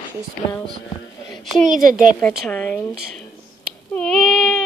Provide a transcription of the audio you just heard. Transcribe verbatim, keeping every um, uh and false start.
She smells. She needs a diaper change. Yeah.